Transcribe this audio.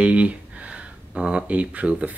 April the